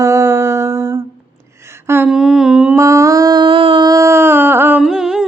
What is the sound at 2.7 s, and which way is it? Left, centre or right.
Mantra, right.